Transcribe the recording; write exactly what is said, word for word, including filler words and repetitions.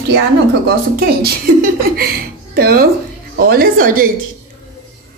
Esfriar não, que eu gosto quente. Então, olha só, gente.